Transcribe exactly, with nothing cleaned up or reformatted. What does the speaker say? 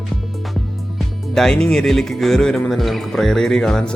Dining ഏരിയയിലേക്ക് കയറി വരുമ്പോൾ തന്നെ നമുക്ക് പ്രെയർ ഏരിയ കാണാൻ.